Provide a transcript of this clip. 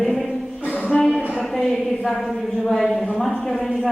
Гривень. Знаєте про те, яких заходів вживають громадські організації.